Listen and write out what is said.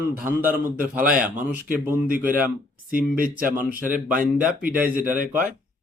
ধান্দার মধ্যে ফালায়া মানুষকে বন্দি কইরা সিম বেচ্চা মানুষের বাইন্দা পিডাই যেটারে কয়।